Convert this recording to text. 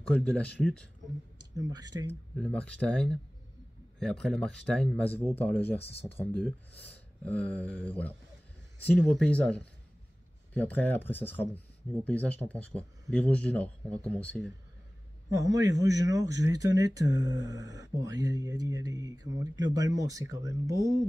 Col de la Schlutt. Le Markstein. Le Markstein. Et après le Markstein, Masevaux par le GR 532. Voilà. Si, nouveau paysage. Puis après ça sera bon. Niveau paysage, t'en penses quoi? Les Vosges du Nord, on va commencer. Alors moi, les Vosges du Nord, je vais être honnête, bon, il y a des, comment dire, globalement, c'est quand même beau.